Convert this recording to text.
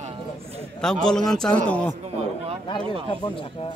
Tao goal wngan chance tongo.